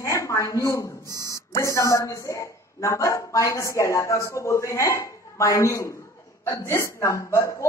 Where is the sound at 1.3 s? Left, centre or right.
Left.